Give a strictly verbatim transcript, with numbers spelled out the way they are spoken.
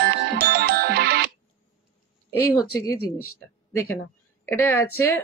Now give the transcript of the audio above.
এই হচ্ছে গিয়ে জিনিসটা, দেখে নাও। এটা আছে।